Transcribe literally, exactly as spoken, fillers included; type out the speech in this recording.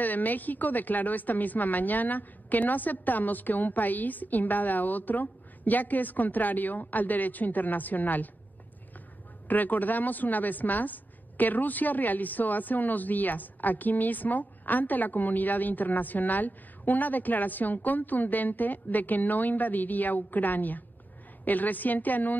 De México declaró esta misma mañana que no aceptamos que un país invada a otro, ya que es contrario al derecho internacional. Recordamos una vez más que Rusia realizó hace unos días, aquí mismo, ante la comunidad internacional, una declaración contundente de que no invadiría Ucrania. El reciente anuncio